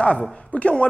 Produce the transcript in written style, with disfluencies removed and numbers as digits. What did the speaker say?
Porque é um